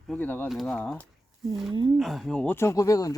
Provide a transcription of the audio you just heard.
여기다가 내가 요 5,900원.